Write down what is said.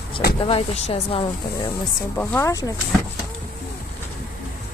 Що ж, давайте ще з вами подивимося в багажник.